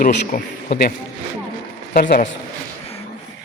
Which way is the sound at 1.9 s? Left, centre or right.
Left.